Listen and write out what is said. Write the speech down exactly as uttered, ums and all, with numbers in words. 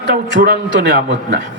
চূড়ান্ত নিয়ামত না।